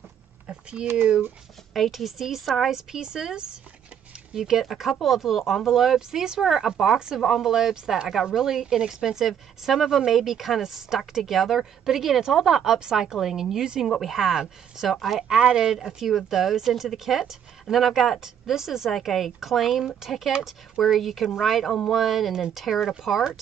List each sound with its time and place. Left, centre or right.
0.5 s a sound: right
1.7 s a woman's voice: centre
5.9 s speech: centre
6.4 s a woman's voice: centre
7.4 s a woman's voice: centre
15.5 s a woman's voice: centre
18.2 s a woman's voice: centre